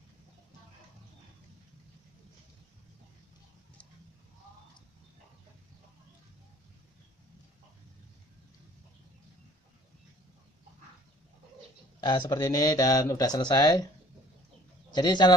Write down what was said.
Seperti ini dan udah selesai. Jadi cara